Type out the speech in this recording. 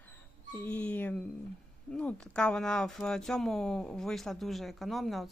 І, ну, така вона в цьому вийшла дуже економна.